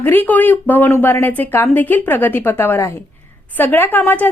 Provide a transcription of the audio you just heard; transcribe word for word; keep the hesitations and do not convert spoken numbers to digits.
आगरी कोळी भवन उभारण्याचे काम देखील प्रगतीपथावर आहे. सगळ्या कामाच्या.